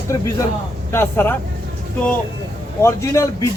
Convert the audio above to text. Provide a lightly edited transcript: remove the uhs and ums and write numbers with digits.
বিজয়ের টাচ ছাড়া। তো অরিজিনাল।